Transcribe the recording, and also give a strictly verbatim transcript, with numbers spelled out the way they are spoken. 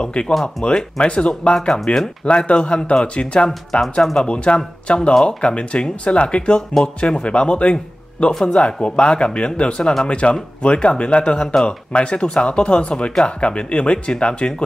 Ống kính quang học mới. Máy sử dụng ba cảm biến Lighter Hunter chín trăm, tám trăm và bốn trăm. Trong đó cảm biến chính sẽ là kích thước một trên một phẩy ba mốt inch. Độ phân giải của ba cảm biến đều sẽ là năm mươi chấm. Với cảm biến Lighter Hunter, máy sẽ thu sáng tốt hơn so với cả cảm biến i em ích chín tám chín của.